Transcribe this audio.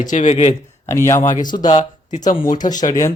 वेगळे आहेत आणि यामागे सुद्धा तिचं मोठं षडयंत्र.